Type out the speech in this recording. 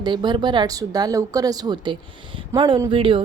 भरभराटसुद्धा लवकरच होते. म्हणून व्हिडिओ.